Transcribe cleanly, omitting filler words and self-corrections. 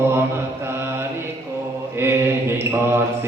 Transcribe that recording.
Akāliko ehipassiko